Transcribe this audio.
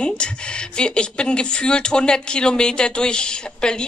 Ich bin gefühlt 100 Kilometer durch Berlin.